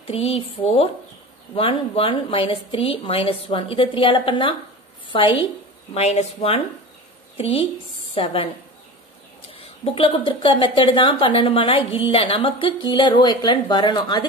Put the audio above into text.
3 4 1 1 -3 -1. இதை 3ஆல பண்ணா 5 -1 3 7. புக்ல கொடுத்துருக்க மெத்தடு தான் பண்ணணுமானா இல்ல, நமக்கு கீழே ரோ எக்லன் வரணும். அது.